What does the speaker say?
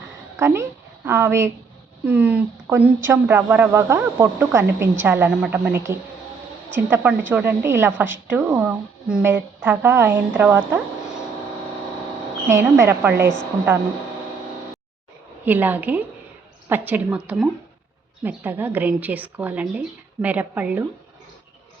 కానీ అవి కొంచెం రవ్వ రవ్వగా పొట్టు కనిపించాలన్నమాట మనకి. చింతపండు చూడండి, ఇలా ఫస్ట్ మెత్తగా అయిన తర్వాత నేను మిరపళ్ళు వేసుకుంటాను. ఇలాగే పచ్చడి మొత్తము మెత్తగా గ్రైండ్ చేసుకోవాలండి. మిరపళ్ళు.